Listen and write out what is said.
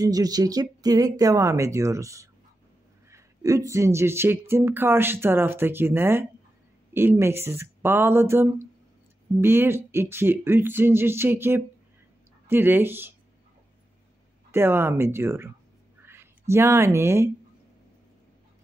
Zincir çekip direkt devam ediyoruz. 3 zincir çektim, karşı taraftakine ilmeksiz bağladım. 1 2 3 zincir çekip direkt devam ediyorum. Yani.